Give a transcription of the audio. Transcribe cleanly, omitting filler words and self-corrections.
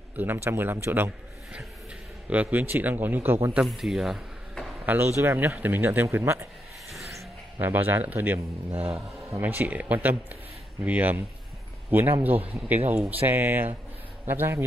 Từ 515 triệu đồng. Và quý anh chị đang có nhu cầu quan tâm thì alo giúp em nhé, để mình nhận thêm khuyến mại và báo giá tại thời điểm mà anh chị quan tâm. Vì cuối năm rồi, những cái dòng xe lắp ráp như